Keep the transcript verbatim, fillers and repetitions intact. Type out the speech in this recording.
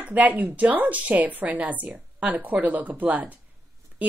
That you don't shave for a Nazir on a quarter log of blood,